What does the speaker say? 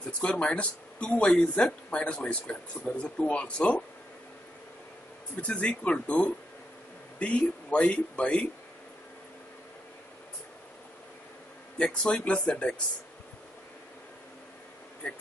Z square minus 2yz minus y square. So there is a 2 also, which is equal to dy by xy plus zx.